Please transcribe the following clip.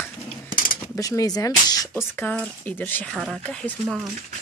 باش ما يزعمش أوسكار يدير شي حركة، حيت ما.